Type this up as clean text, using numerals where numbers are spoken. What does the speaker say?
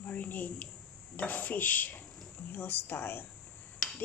Marinate the fish new style.